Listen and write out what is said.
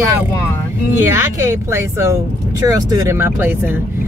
I won. Yeah, I can't play, so Cheryl stood in my place and